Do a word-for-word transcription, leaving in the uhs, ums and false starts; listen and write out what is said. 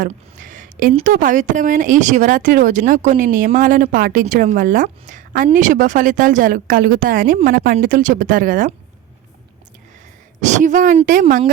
ఎంతో పవిత్రమైన ఈ శివరాత్రి రోజున కొన్ని నియమాలను పాటించడం వల్ల అన్ని శుభ ఫలితాలు జలు కలుగుతాయని మన పండితులు చెబుతారు కదా. శివ అంటే మంగ.